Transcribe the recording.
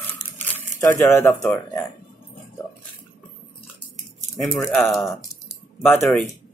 Charger adapter. Ayan. Ito. Memory, battery.